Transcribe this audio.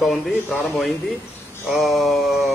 ఉంది, ప్రారంభమైంది.